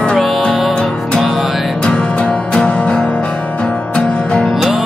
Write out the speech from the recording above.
Of mine.